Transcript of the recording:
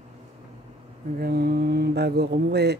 Hanggang bago ako umuwi.